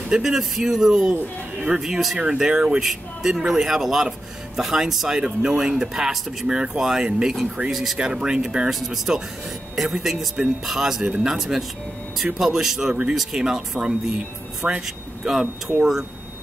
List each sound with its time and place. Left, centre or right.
0.1 s speech: centre
2.1 s speech: centre
7.7 s speech: centre
13.4 s speech: centre
14.6 s speech: right
15.2 s speech: centre